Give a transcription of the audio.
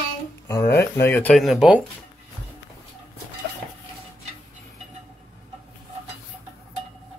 All right, now you got to tighten the bolt.